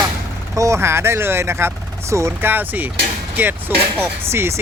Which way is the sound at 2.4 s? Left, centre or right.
Right.